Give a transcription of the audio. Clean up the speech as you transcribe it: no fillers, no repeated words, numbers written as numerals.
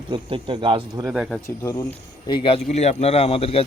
প্রত্যেকটা গাছ ধরে দেখাচ্ছি। ধরুন এই গাছগুলি আপনারা আমাদের কাছ